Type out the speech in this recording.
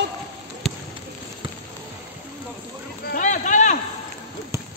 Дай я, дай я!